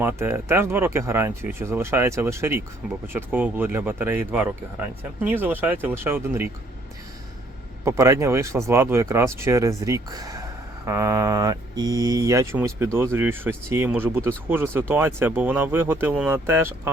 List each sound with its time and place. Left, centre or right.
0.0 s speech: centre
7.9 s speech: centre